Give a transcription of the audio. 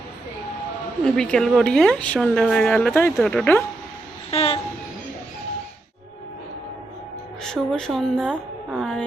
বিকেল গড়িয়ে সন্ধ্যা হয়ে গেল, তাই তো টোটো? শুভ সন্ধ্যা। আর।